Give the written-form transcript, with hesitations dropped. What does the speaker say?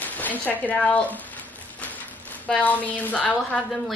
and check it out, by all means, I will have them